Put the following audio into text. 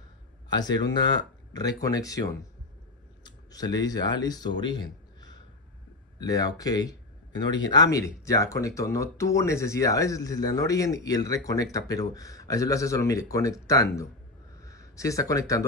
Hacer una reconexión. Usted le dice, ah, listo, origen. Le da OK en origen. Ah, mire, ya conectó. No tuvo necesidad. A veces le dan origen y él reconecta, pero a veces lo hace solo, mire, conectando. Sí, está conectando.